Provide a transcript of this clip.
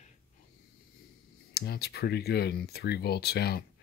That's pretty good, and 3 volts out.